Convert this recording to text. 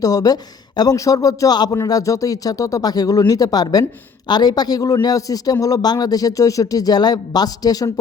হবে এবং সর্বোচ্চ আপনারা যত ইচ্ছা তত পাখিগুলো নিতে পারবেন। আর এই পাখিগুলো নেওয়ার সিস্টেম হলো বাংলাদেশের 64 জেলায় বাস স্টেশন।